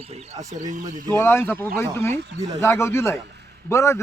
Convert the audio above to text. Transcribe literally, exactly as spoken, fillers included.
रुपये असं रेंजमध्ये दिलेला. सोळा आणि सतरा रुपये तुम्ही दिला. जागेवर दिलाय. बरं.